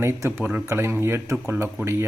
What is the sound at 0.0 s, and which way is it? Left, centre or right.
Speech, right.